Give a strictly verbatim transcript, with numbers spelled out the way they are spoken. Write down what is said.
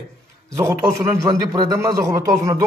زه خو تاسو نن ژوندي پرېږدم نه، زه خو به تاسو نه.